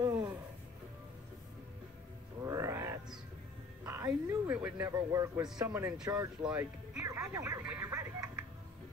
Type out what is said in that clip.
Rats. I knew it would never work with someone in charge like... Here, when you're ready.